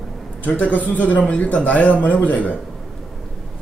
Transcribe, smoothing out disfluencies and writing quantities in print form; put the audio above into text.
절대값 순서대로 한번 일단 나열 한번 해보자 이거야.